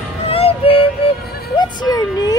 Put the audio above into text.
Hi, baby! What's your name?